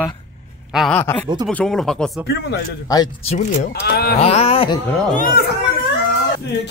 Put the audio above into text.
노트북 좋은 걸로 바꿨어? 비밀번호 알려줘. 아니, 지문이에요. 그럼.